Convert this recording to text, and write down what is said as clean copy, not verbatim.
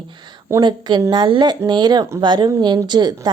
உனக்கு நல்ல நேரம் வரும் என்று.